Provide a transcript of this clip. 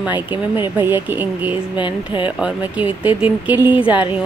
मायके में मेरे भैया की एंगेजमेंट है और मैं क्यों इतने दिन के लिए जा रही हूँ।